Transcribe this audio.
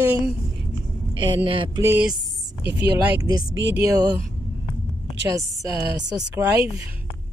And please, if you like this video, just subscribe.